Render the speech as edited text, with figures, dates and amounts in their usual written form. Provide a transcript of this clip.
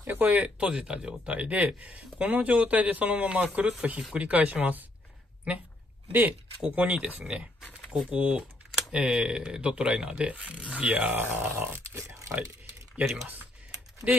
で、これ閉じた状態で、この状態でそのままくるっとひっくり返します。ね。で、ここにですね、ここを、ドットライナーで、ビヤーって、はい、やります。で、